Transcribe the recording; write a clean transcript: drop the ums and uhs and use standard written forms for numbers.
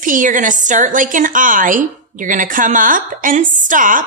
P, you're going to start like an I. You're going to come up and stop.